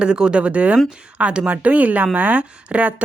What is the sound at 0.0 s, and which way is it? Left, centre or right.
Speech, right.